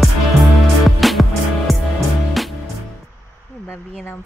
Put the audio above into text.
You love being on.